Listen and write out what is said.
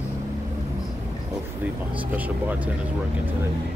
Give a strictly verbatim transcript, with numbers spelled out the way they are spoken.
Hopefully my special bartender's working today.